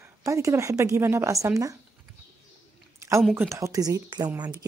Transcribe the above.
بعد كده بحب أجيب أنا بقى سمنه، أو ممكن تحطي زيت لو ما عندكيش.